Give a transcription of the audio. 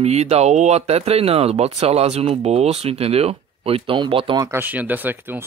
Comida ou até treinando. Bota o celularzinho no bolso, entendeu? Ou então bota uma caixinha dessa que tem um